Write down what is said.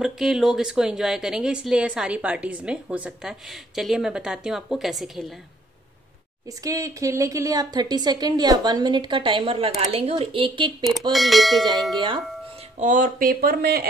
के लोग इसको एंजॉय करेंगे, इसलिए ये सारी पार्टीज में हो सकता है। चलिए मैं बताती हूँ आपको कैसे खेलना है। इसके खेलने के लिए आप 30 सेकेंड या 1 मिनट का टाइमर लगा लेंगे और एक एक पेपर लेते जाएंगे आप, और पेपर में।